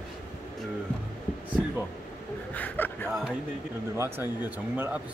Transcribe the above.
그 실버. 야, 근데 이게 여러분들 막상 이게 정말 앞에서.